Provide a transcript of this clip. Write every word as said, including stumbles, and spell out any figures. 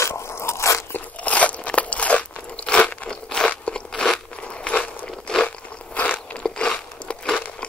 (no speech)